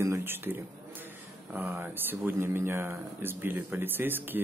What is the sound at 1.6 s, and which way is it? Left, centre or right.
Speech, right.